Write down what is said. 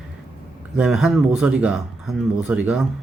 그 다음에 한 모서리가.